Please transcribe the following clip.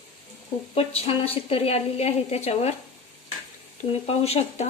खूपच छान अशी तरी आलेली आहे त्याच्यावर, तुम्ही पाहू शकता.